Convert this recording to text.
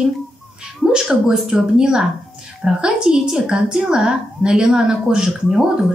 Мышка гостю обняла. Проходите, как дела? Налила на коржик меду.